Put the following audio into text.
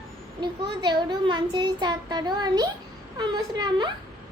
నీకు దేవుడు మంచిది చేస్తాడు అని ఆ ముసలమ్మ.